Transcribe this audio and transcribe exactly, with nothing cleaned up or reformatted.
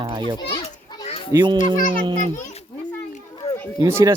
Hayop. Yung yung sila.